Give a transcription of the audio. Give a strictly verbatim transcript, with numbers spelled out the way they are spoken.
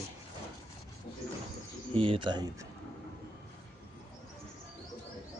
ही येत आहेत.